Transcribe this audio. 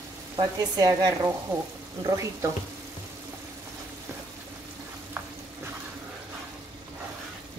Para que se haga rojo, rojito.